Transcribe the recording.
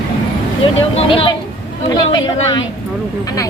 เดี๋ยวเดี๋ยวง อันนี้เป็นลูกไม้ เอาลูก อันไหน